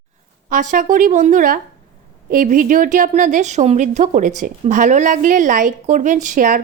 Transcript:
আশা করি বন্ধুরা এই ভিডিওটি আপনাদের সমৃদ্ধ করেছে। ভালো লাগলে লাইক করবেন, শেয়ার।